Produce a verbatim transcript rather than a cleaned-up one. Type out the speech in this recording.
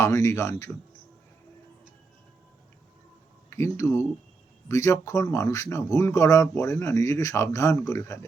কামিনী কাঞ্চন। কিন্তু বিচক্ষণ মানুষ না ভুল করার পরে না নিজেকে সাবধান করে ফেলে।